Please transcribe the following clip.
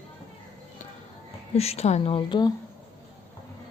3 tane oldu.